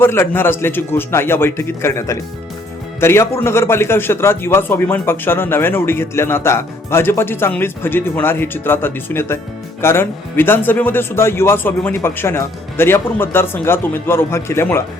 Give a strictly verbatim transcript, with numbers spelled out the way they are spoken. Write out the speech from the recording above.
लढणार असल्याची घोषणा या बैठकीत करण्यात आली. दर्यापूर नगरपालिका क्षेत्रात युवा स्वाभिमान पक्षानं नव्यानं उडी घेतल्यानं आता भाजपाची चांगलीच फजिती होणार हे चित्र आता दिसून येत आहे. कारण विधानसभेमध्ये सुद्धा युवा स्वाभिमानी पक्षानं दर्यापूर मतदारसंघात उमेदवार उभा केल्यामुळे.